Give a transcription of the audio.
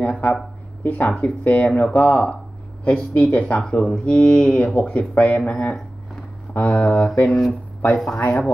นะครับที่ 30 เฟรม แล้วก็ HD 730 ที่ 60 เฟรมนะฮะ เป็น Wi-Fi ครับผม